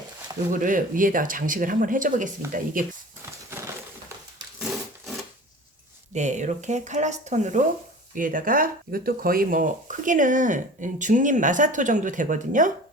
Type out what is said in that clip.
요거를 위에다가 장식을 한번 해줘 보겠습니다. 이게 네, 이렇게 칼라스톤으로 위에다가 이것도 거의 뭐 크기는 중립 마사토 정도 되거든요.